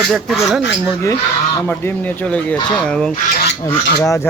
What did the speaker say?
দেখতে পেলেন মুরগি আমার ডিম নিয়ে চলে গিয়েছে এবং রাজ।